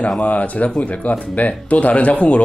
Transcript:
아마 제 작품이 될 것 같은데 또 다른 작품으로.